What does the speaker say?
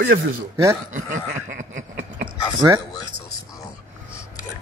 Woyɛ fi so. Hwɛ. Hwɛ.